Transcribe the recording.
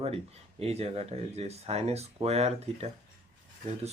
পারি এই জায়গাটায় যে sine square theta, যেহেতু।